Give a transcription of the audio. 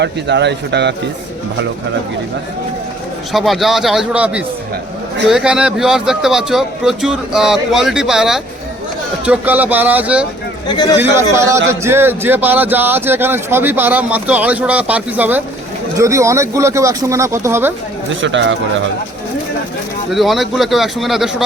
Per piece 250 টাকা piece, ভালো খারাপ গিরিবাজ। সবার যা আছে 250 টাকা পিস। হ্যাঁ। তো এখানে ভিউয়ার্স দেখতে পাচ্ছ প্রচুর কোয়ালিটি পায়রা, চোখ কালা পায়রা আছে, গিরিবাজ পায়রা আছে, যে যে পায়রা যা আছে এখানে সবই পায়রা মাত্র 250 টাকা পার পিস হবে। যদি অনেকগুলো কেউ একসঙ্গে না কত হবে? 200 টাকা করে হবে। যদি অনেকগুলো কেউ একসঙ্গে না 150।